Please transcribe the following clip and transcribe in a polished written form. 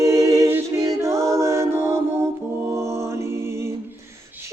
Віддаленому полі.